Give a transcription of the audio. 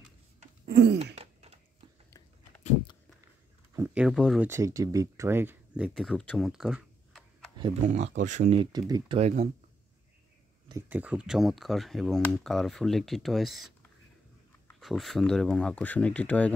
এরপর রয়েছে একটি বিগ টয়, দেখতে খুব চমৎকার এবং আকর্ষণীয় একটি বিগ টয় গান, দেখতে খুব চমৎকার এবং কালারফুল একটি টয়েস, খুব সুন্দর এবং আকর্ষণীয় একটি টয়।